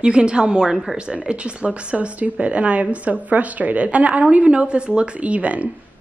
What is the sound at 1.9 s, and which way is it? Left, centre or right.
A woman's voice, right.